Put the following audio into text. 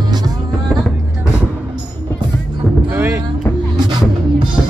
Louis.